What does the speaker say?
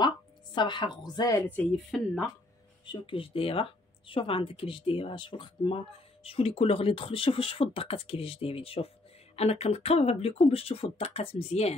الصراحة غزاله حتى هي فنه. شوف كيفاش دايرة، شوف عندك كيفاش دايرة، شوفوا الخدمة، شوفوا les couleurs اللي دخلوا، شوفوا الدقات كيفاش دايرين. شوف أنا كنقرب لكم باش تشوفوا الدقات مزيان.